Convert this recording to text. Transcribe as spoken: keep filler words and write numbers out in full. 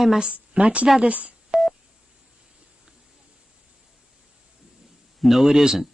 います。町田です。 No, it isn't.